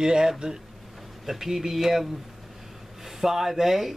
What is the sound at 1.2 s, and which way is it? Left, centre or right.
Speech, centre.